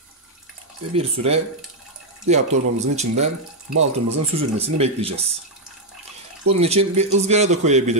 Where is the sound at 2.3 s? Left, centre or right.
Centre.